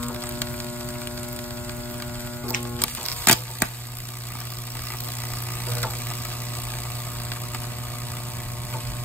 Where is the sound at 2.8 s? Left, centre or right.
Left.